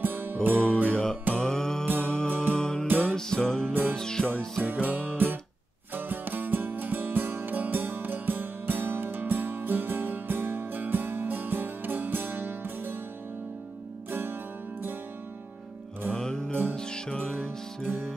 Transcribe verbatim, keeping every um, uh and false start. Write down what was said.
Oh ja, alles, alles scheißegal. Alles scheißegal.